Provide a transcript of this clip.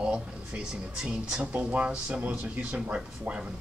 And facing a team tempo-wise similar to Houston right before having